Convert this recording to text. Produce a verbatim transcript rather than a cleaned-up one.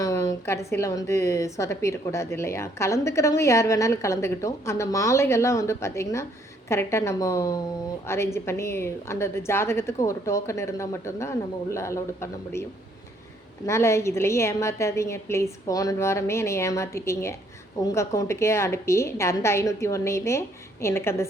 கடைசியில் வந்து சொதப்பிடக்கூடாது இல்லையா? கலந்துக்கிறவங்க யார் வேணாலும் கலந்துக்கிட்டோம். அந்த மாலைகள்லாம் வந்து பார்த்திங்கன்னா கரெக்டாக நம்ம அரேஞ்ச் பண்ணி அந்த ஜாதகத்துக்கு ஒரு டோக்கன் இருந்தால் மட்டும்தான் நம்ம உள்ளே அலௌடு பண்ண முடியும். அதனால் இதுலேயே ஏமாற்றாதீங்க ப்ளீஸ். போன வாரமே என்னை ஏமாற்றிட்டீங்க. உங்கள் அக்கௌண்ட்டுக்கே அனுப்பி அந்த ஐநூற்றி ஒன்றையுமே எனக்கு அந்த.